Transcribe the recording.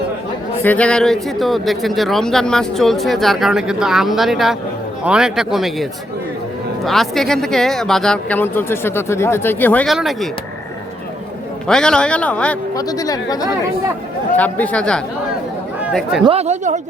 সে জায়গায় রয়েছি। তো দেখছেন যে রমজান মাস চলছে, যার কারণে কিন্তু আমদানিটা অনেকটা কমে গিয়েছে। তো আজকে এখান থেকে বাজার কেমন চলছে সে তথ্য দিতে চাই। কি হয়ে গেল নাকি? হয়ে গেল, হয়ে গেল। হ্যাঁ, কত দিলেন? কত দিলেন? 26,000। দেখছেন।